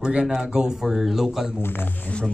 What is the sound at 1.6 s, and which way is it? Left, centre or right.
Speech, left.